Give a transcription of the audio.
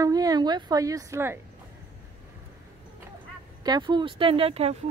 Here and wait for you slide. Careful, stand there, careful.